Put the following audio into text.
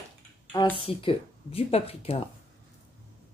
ainsi que du paprika.